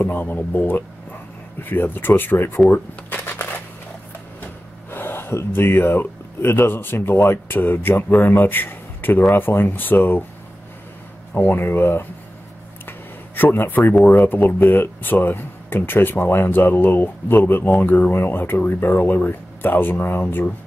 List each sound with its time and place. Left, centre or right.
0.0 s speech: left
2.7 s shuffling cards: left
4.9 s speech: left
11.3 s speech: left
13.4 s speech: left